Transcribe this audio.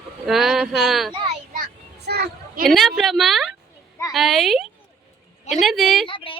ஆஹா. என்ன பிரமா? ஐ, என்னது?